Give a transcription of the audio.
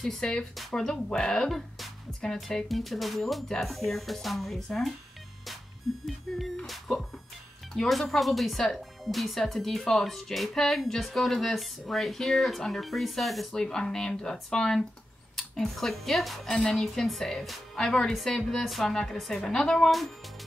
To save for the web, it's gonna take me to the Wheel of Death here for some reason. Cool. Yours will probably be set to default as JPEG. Just go to this right here. It's under preset. Just leave unnamed, that's fine. And click GIF, and then you can save. I've already saved this, so I'm not gonna save another one.